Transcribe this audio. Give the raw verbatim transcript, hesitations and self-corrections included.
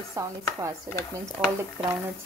Sound is fast, so that means all the groundnuts.